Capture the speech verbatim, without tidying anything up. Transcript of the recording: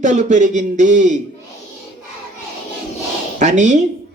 పెరిగింది అని.